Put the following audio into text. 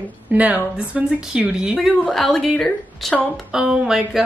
Now, this one's a cutie. Look at the little alligator. Chomp. Oh my god.